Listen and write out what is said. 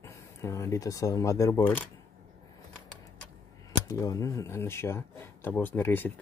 Dito sa motherboard. Yon, ano siya. Tapos ni-reset.